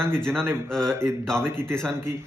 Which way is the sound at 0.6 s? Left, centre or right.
Centre.